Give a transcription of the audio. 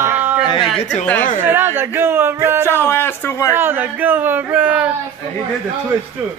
Hey, get to work. That was a good one, bro. Get your ass to work. That was a good one, bro. Hey, he did the twitch too.